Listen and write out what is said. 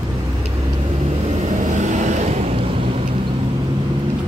(no speech)